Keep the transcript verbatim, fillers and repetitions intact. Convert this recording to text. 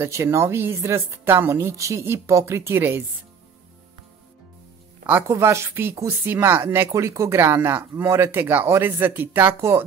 Da će novi izrast tamo nići i pokriti rez. Ako vaš fikus ima nekoliko grana, morate ga orezati tako.